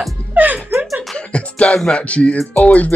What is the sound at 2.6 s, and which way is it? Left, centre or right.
Speech, left.